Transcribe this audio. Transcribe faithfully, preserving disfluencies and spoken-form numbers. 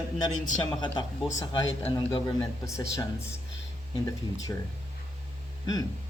Na rin siya makatakbo sa kahit anong government positions in the future. Hmm.